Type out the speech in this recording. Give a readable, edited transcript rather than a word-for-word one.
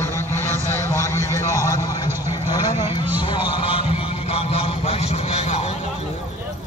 16 team की कामयाबी बाइस हो जाएगा।